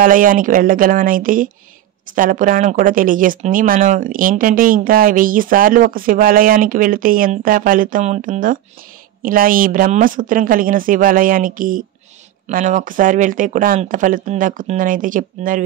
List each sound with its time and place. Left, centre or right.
0.0 s speech: right